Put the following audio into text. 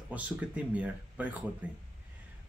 Ons soek dit nie meer by God nie.